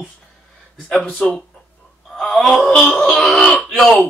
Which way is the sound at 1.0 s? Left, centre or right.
Left.